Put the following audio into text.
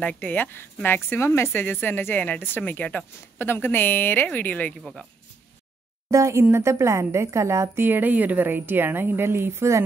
ചെയ്യുക. Maximum messages തന്നെ ചെയ്യാനായിട്ട് ശ്രമിക്കുക കേട്ടോ. അപ്പോൾ നമുക്ക് നേരെ വീഡിയോയിലേക്ക് പോകാം. ഇന്നത്തെ പ്ലാന്റ് കലാത്തിയയുടെ ഈ ഒരു വെറൈറ്റിയാണ്. ഇതിന്റെ ലീഫ് തന്നെ.